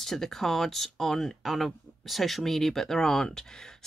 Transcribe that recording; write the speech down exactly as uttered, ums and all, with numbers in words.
To the cards on on a social media, but there aren't.